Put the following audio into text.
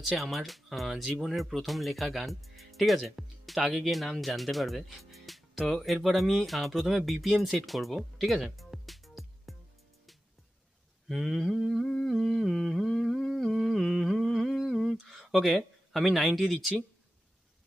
হচ্ছে আমার জীবনের প্রথম লেখা গান, ঠিক আছে? তো আগে গিয়ে নাম জানতে পারবে। তো এরপর আমি প্রথমে বিপিএম সেট করব, ঠিক আছে? ওকে, আমি 90 দিচ্ছি।